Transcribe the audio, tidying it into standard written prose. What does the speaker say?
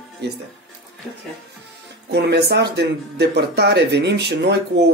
Este. Ok. Cu un mesaj din depărtare venim și noi cu o